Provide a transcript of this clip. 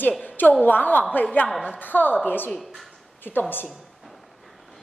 界，就往往会让我们特别去动心。